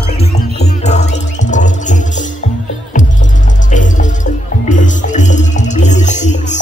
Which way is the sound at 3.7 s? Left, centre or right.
Left.